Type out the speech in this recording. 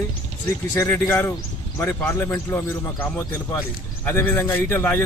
శ్రీ కిషన్ రెడ్డి గారు మరి పార్లమెంట్లో మీరు మాకు ఆమోదం తెలపాలి. అదేవిధంగా ఈటల రాజేందర్.